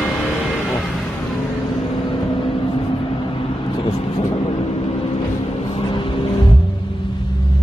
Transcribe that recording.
这个是不是？